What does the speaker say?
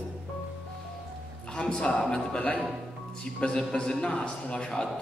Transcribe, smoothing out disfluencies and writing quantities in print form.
50 ዓመት በላይ ሲበዘበዝና አስታዋሽ አጥቶ።